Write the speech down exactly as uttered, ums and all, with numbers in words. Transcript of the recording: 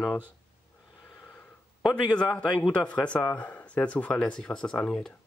Aus. Und wie gesagt, ein guter Fresser, sehr zuverlässig, was das angeht.